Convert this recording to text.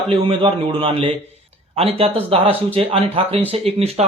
आपले उमेदवार निवडून आणले आणि त्यातच धाराशिवचे आणि ठाकरेंचे एकनिष्ठ.